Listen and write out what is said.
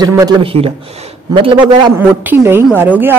मतलब हीरा, मतलब अगर आप मुट्ठी नहीं मारोगे।